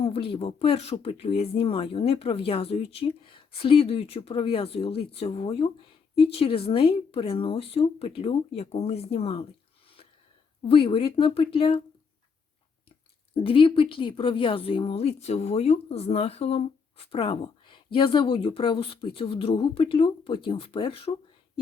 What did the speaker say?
Вліво. Першу петлю я знімаю, не пров'язуючи, слідуючу пров'язую лицьовою і через неї переносю петлю, яку ми знімали. Виворітна петля. Дві петлі пров'язуємо лицьовою з нахилом вправо. Я заводю праву спицю в другу петлю, потім в першу.